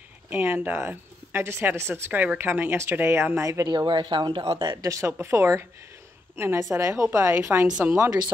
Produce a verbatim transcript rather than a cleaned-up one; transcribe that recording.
And uh, I just had a subscriber comment yesterday on my video where I found all that dish soap before. And I said, I hope I find some laundry soap.